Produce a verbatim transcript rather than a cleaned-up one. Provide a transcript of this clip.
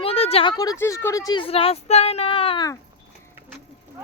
মধ্যে যা করেছিস করেছিস, রাস্তায় না।